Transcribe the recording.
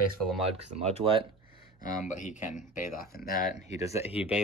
Face full of mud because the mud's wet. But he can bathe off in that. He does it. He bathes.